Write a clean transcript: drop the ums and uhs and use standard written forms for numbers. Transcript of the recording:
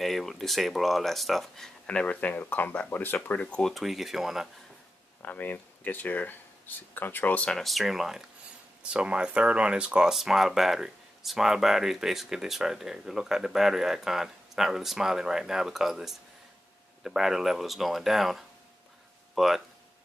Enable, disable all that stuff, and everything will come back. But it's a pretty cool tweak if you want to, I mean, get your control center streamlined. So my third one is called Smile Battery. Smile Battery is basically this right there. If you look at the battery icon, it's not really smiling right now because the battery level is going down. But